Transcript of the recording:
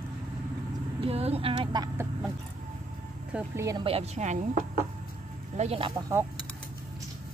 យើងអាចដាក់ទឹកបន្ធ្វើភ្លាដើម្បីឲ្យវាឆ្ងាញ់ឥឡូវយើងដាក់ប្រហុក។